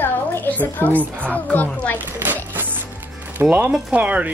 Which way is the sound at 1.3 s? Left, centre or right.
Left.